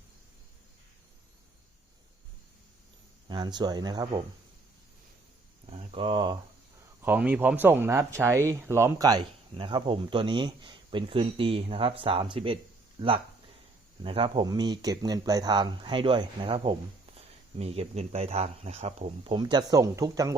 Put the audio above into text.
งานสวยนะครับผม ก็ ของมีพร้อมส่งนะครับ ใช้ล้อมไก่นะครับผมตัวนี้เป็นคืนตีนะครับ31 หลัก นะครับผมมีเก็บเงินปลายทางให้ด้วยนะครับผม มีเก็บเงินปลายทางนะครับผมจะส่งทุกจังหวัด